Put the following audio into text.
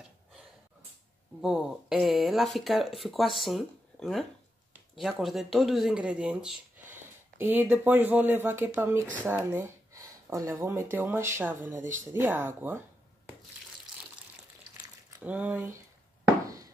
Bom, ela ficou assim, né? Já cortei todos os ingredientes. E depois vou levar aqui para mixar, né? Olha, vou meter uma chávena desta de água. Ai.